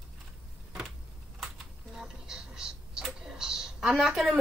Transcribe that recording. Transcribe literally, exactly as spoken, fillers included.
That makes more sense, I guess. I'm not gonna